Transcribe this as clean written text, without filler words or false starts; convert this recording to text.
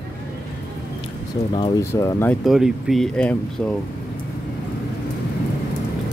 So now it's 9:30 p.m. So.